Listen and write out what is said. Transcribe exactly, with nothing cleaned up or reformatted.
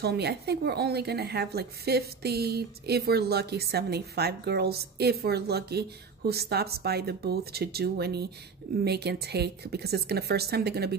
Told me, I think we're only gonna have like fifty, if we're lucky, seventy-five girls, if we're lucky, who stops by the booth to do any make and take, because it's gonna first time they're gonna be.